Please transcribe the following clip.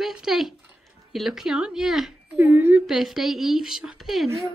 Birthday. You're lucky, aren't you? Yeah. Ooh, birthday Eve shopping.